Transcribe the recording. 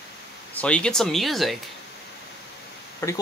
So you get some music. Pretty cool.